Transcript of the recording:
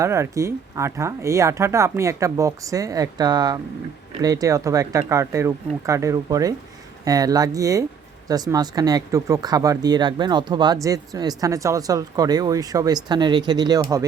আর কি আঠা। এই আঠাটা আপনি একটা বক্সে, একটা প্লেটে অথবা একটা কার্ডের উপরে লাগিয়ে জাস্ট মাঝখানে এক টুকরো খাবার দিয়ে রাখবেন, অথবা যে স্থানে চলাচল করে ওই সব স্থানে রেখে দিলেও হবে।